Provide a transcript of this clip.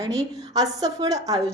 આ સફળ આયોજન.